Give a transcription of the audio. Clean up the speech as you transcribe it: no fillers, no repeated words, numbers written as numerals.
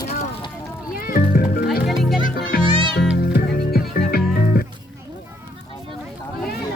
Ay, galing-galing naman. Galing-galing naman.